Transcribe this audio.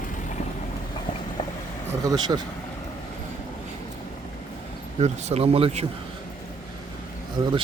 Arkadaşlar. Selamünaleyküm. Arkadaşlar.